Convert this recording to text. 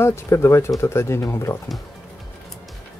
А теперь давайте вот это оденем обратно.